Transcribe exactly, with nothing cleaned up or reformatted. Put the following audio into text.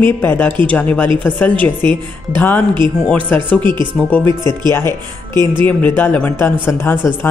में पैदा की जाने वाली फसल जैसे धान, गेहूं और सरसों की किस्मों को विकसित किया है। केंद्रीय मृदा लवणता अनुसंधान संस्थान।